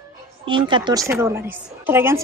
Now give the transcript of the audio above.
En 14 dólares. Tráiganse.